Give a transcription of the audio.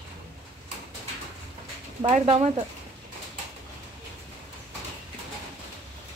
भायर दमत.